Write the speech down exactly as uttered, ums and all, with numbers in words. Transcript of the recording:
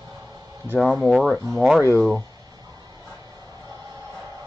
John Mario.